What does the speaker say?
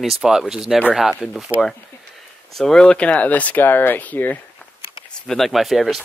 Spot, which has never happened before. So we're looking at this guy right here. It's been like my favorite spot.